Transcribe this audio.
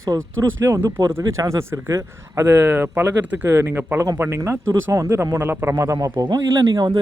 So துருஸ்லேயும் வந்து போகிறதுக்கு chances இருக்குது. அது பழகிறதுக்கு நீங்கள் பழக்கம் பண்ணிங்கன்னா துருசும் வந்து ரொம்ப நல்லா பிரமாதமாக போகும். இல்லை நீங்கள் வந்து